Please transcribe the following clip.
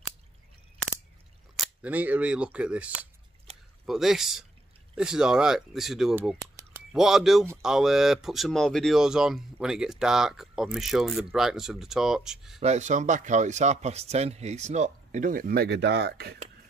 They need to re-look at this. But this is all right. This is doable. What I'll do, I'll put some more videos on when it gets dark of me showing the brightness of the torch. Right, so I'm back out. It's 10:30. It's not, it don't get mega dark.